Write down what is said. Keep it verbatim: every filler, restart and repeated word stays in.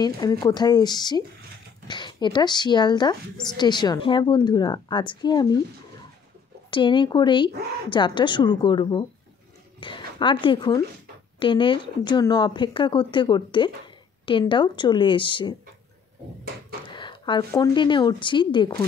আমি কোথায় এসেছি। এটা শিয়ালদা স্টেশন। হ্যাঁ বন্ধুরা, আজকে আমি ট্রেনে করেই যাত্রা শুরু করব। আর দেখুন, ট্রেনের জন্য অপেক্ষা করতে করতে ট্রেনটাও চলে এসেছে। আর কোন ট্রেনে উঠছি দেখুন।